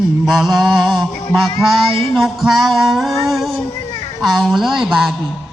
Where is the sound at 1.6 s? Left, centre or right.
Left.